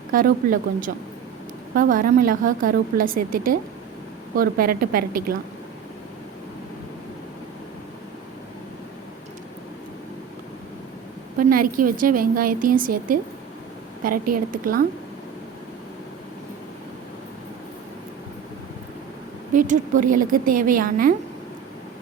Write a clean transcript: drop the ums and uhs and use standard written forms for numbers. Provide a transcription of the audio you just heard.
கருவேப்பிலை கொஞ்சம். இப்போ வரமிளகாய் கருவேப்பிலை சேர்த்துட்டு ஒரு பெரட்டு பெரட்டிக்கலாம். இப்போ நறுக்கி வச்ச வெங்காயத்தையும் சேர்த்து பெரட்டி எடுத்துக்கலாம். பீட்ரூட் பொரியலுக்கு தேவையான